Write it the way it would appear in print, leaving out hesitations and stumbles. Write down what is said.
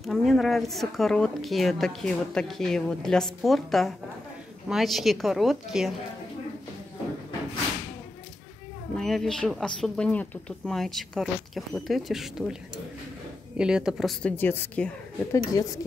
А мне нравятся короткие, такие вот для спорта. Маечки короткие. Но я вижу, особо нету тут маечек коротких. Вот эти, что ли? Или это просто детские? Это детские.